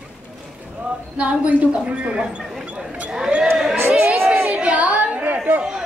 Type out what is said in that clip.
Now I'm going to come for one. एक minute यार।